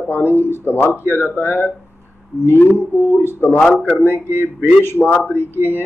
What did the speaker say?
पानी इस्तेमाल किया जाता है। नीम को इस्तेमाल करने के बेशुमार तरीके हैं।